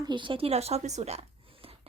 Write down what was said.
Cliché ที่เราชอบที่สุดอะ